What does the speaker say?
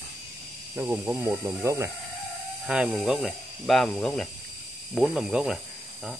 Nó gồm có một mầm gốc này, hai mầm gốc này, ba mầm gốc này, bốn mầm gốc này. Đó.